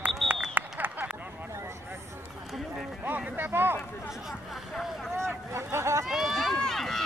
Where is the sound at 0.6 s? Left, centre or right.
Right.